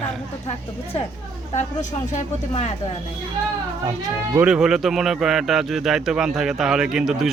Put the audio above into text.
তার মতো থাকতো, বুঝছেন? তার কোনো সংসারের প্রতি মায়া দয়া নাই। আচ্ছা, গরিব হলে তো মনে করেন একটা যদি দায়িত্ববান থাকে তাহলে কিন্তু দুই।